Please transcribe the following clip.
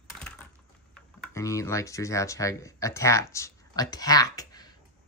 And he likes to attack.